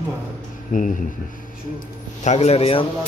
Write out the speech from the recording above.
Shu Taglari ham.